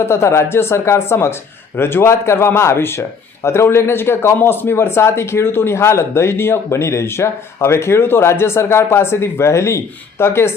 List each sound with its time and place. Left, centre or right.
0.0 s speech: left